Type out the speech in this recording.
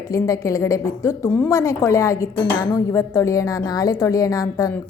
ಮೆಟ್ಲಿಂದ ಕೆಳಗಡೆ ಬಿತ್ತು. ತುಂಬಾ ಕೊಳೆ ಆಗಿತ್ತು. ನಾನು ಇವತ್ತು ತೊಳೆಯೋಣ, ನಾಳೆ ತೊಳೆಯೋಣ ಅಂತ.